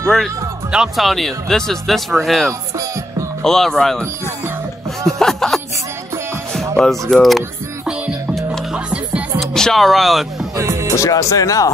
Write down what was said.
I'm telling you, this is for him. I love Rylan. Let's go. Shout out Rylan. What you gotta say now?